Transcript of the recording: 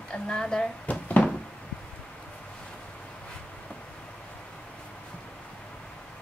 Another.